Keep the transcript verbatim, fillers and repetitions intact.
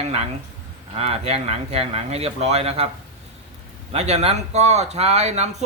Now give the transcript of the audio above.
งหนังอ่าแทงหนังแทงหนังให้เรียบร้อยนะครับ หลังจากนั้นก็ใช้น้ำส้ม